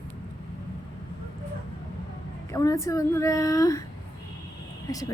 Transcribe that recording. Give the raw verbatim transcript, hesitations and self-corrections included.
কেমন আছো বন্ধুরা? আশা করি।